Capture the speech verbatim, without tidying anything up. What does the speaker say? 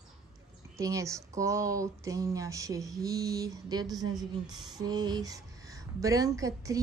Tem a Skol, tem a Cherry, D duzentos e vinte e seis, Branca